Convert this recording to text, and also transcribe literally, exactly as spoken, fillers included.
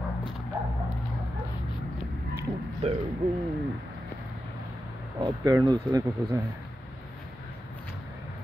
O pernu. Ó, a pernuça, né, confusão.